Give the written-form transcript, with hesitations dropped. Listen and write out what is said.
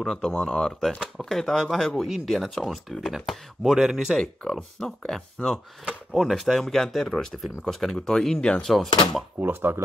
Suunnattoman aarteen. Okei, tää on vähän joku Indiana Jones-tyylinen moderni seikkailu. No okei, no onneksi tää ei ole mikään terroristifilmi, koska niinku toi Indiana Jones-homma kuulostaa kyllä.